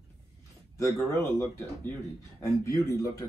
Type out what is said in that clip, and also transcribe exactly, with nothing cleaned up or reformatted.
The gorilla looked at Beauty, and Beauty looked at